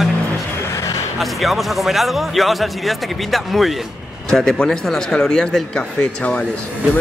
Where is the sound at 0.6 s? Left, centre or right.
Left.